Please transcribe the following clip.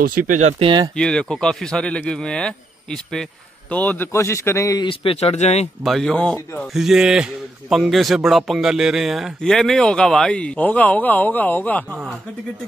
उसी पे जाते हैं। ये देखो काफी सारे लगे हुए हैं इस पे, तो कोशिश करेंगे इस पे चढ़ जाएं। भाइयों ये पंगे से बड़ा पंगा ले रहे हैं, ये नहीं होगा भाई, होगा होगा होगा होगा। हाँ।